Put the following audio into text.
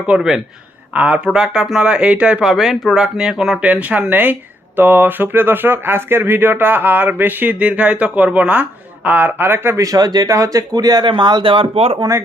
করবেন। আর প্রোডাক্ট আপনারা এইটাই পাবেন, প্রোডাক্ট নিয়ে কোনো টেনশান নেই। তো সুপ্রিয় দর্শক, আজকের ভিডিওটা আর বেশি দীর্ঘায়িত করব না। আর আরেকটা বিষয় যেটা হচ্ছে, কুরিয়ারে মাল দেওয়ার পর অনেক